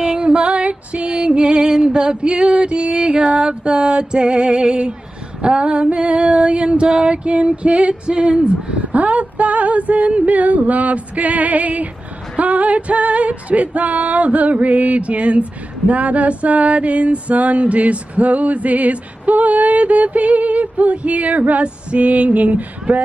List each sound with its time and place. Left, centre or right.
0.0 s female singing: right
8.9 s female singing: right